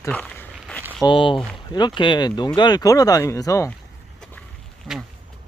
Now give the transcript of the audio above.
이렇게 농가를 걸어 다니면서.